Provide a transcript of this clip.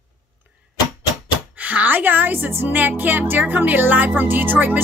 Hi guys, it's Nat Cat Dare coming to you live from Detroit,